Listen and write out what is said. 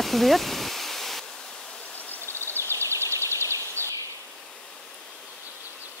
Yapılıyor.